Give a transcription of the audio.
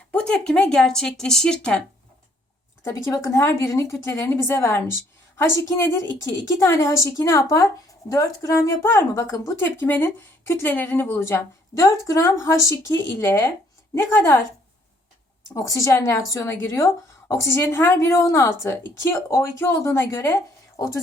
Bu tepkime gerçekleşirken tabii ki bakın her birinin kütlelerini bize vermiş. H2 nedir? 2. 2 tane H2 ne yapar? 4 gram yapar mı? Bakın bu tepkimenin kütlelerini bulacağım. 4 gram H2 ile ne kadar oksijen reaksiyona giriyor? Oksijenin her biri 16. 2 O2 olduğuna göre 32.